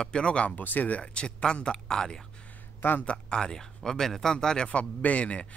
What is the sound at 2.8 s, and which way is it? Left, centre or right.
Speech, left.